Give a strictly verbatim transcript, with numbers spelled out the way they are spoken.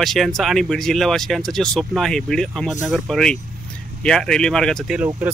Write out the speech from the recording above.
वासियांचं आणि बीड जिल्हावासियांचं जे स्वप्न आहे बीड अहमदनगर परळी या रेल्वे मार्गाचं, ते लवकरच.